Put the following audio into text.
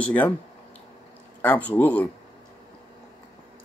Again? Absolutely.